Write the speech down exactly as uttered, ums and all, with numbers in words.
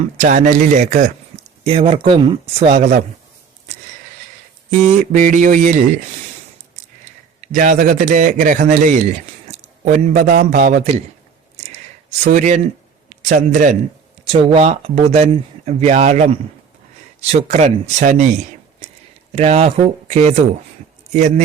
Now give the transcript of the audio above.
ചാനലിലേക്ക് ഏവർക്കും സ്വാഗതം. ഈ വീഡിയോയിൽ ജാതകത്തിലെ ഗ്രഹനിലയിൽ ഒൻപതാം ഭാവത്തിൽ സൂര്യൻ, ചന്ദ്രൻ, ചൊവ്വ, ബുധൻ, വ്യാഴം, ശുക്രൻ, ശനി, രാഹു, കേതു എന്നീ.